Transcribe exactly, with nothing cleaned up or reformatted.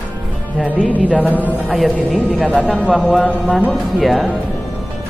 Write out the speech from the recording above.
Jadi di dalam ayat ini dikatakan bahwa manusia.